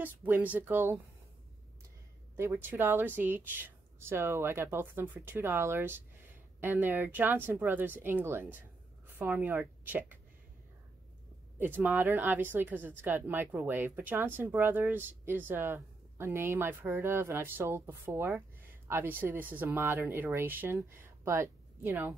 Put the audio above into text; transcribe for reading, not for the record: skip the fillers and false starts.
Just whimsical. They were $2 each, so I got both of them for $2. And they're Johnson Brothers England Farmyard Chick. It's modern, obviously, because it's got microwave, but Johnson Brothers is a name I've heard of and I've sold before. Obviously, this is a modern iteration, but, you know,